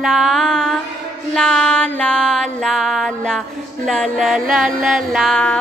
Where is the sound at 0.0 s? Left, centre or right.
Centre.